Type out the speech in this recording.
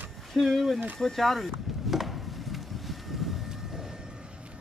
2, and then switch out.